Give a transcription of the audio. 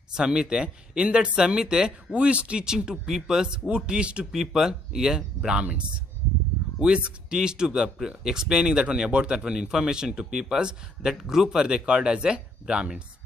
Samhite. In that Samhite, who is teaching to peoples, who teach to people? Yeah, Brahmins. Who is teach to the explaining that one about that one information to peoples, that group are they called as a Brahmins.